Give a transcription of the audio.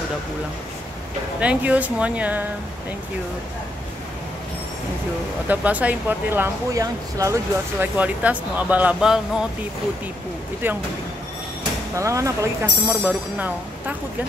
Udah pulang. Thank you semuanya. Thank you. Thank you. Autoplaza importir lampu yang selalu jual sesuai kualitas, no abal-abal, no tipu-tipu. Itu yang penting. Soalnya kan apalagi customer baru kenal, takut kan.